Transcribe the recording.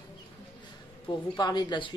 Pour vous parler de la suite.